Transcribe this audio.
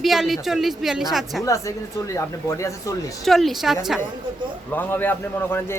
42, 40, 42। আচ্ছা, ভুল আছে কিন্তু 40, আপনি বডি আছে 40। 40, আচ্ছা। লং হবে আপনি মনে করেন যে।